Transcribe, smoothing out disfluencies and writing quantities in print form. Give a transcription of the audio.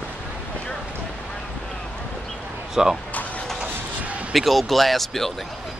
So, big old glass building.